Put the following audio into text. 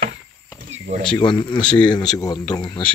Nasi gondrong, nasi.